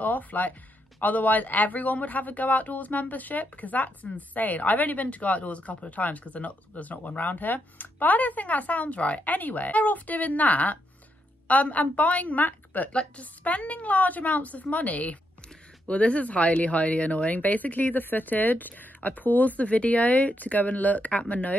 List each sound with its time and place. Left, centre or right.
0.0 s a man's voice: left